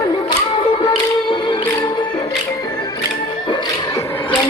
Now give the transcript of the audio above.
పాడుకొని.